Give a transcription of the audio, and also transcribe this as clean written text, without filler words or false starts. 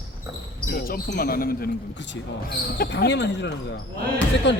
이거 점프만 안 하면 되는군. 그렇지. 방해만 해주라는 거야. 세컨.